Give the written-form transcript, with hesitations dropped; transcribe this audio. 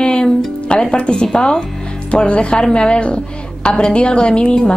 Haber participado, por dejarme haber aprendido algo de mí misma.